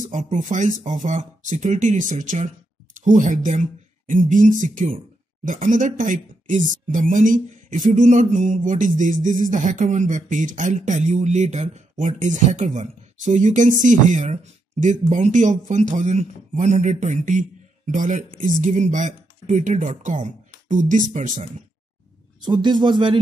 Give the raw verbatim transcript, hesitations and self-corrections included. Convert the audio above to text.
Or profiles of a security researcher who help them in being secure. The another type is the money. If you do not know what is this, this is the HackerOne web page. I'll tell you later what is HackerOne. So you can see here the bounty of one thousand one hundred twenty dollars is given by twitter dot com to this person. So this was very